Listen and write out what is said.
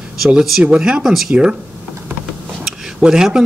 So let's see what happens here. What happens